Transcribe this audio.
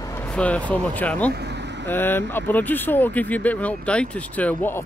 For my channel. But I just thought I'd give you a bit of an update as to what I've